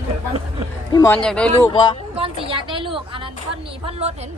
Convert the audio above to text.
พี่หมอนอยากได้ลูกวะ ก่อนสิอยากได้ลูกอันนั้นพ่อนนี้พ่อนรถเห็น